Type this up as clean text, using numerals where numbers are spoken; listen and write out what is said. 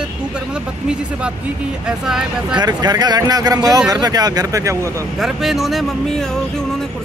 तू कर, मतलब बदतमीजी से बात की कि ऐसा है वैसा है। घर का घटनाक्रम हुआ, घर पे क्या हुआ था? घर पे इन्होंने मम्मी और उन्होंने।